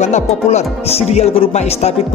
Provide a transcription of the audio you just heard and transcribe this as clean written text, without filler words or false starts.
भन्दा पपुलर सिरियलको रूपमा स्थापित।